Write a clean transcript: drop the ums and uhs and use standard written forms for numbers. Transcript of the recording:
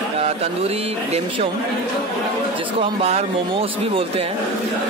Tandoori dim sum, जिसको हम बाहर मोमोस भी बोलते हैं।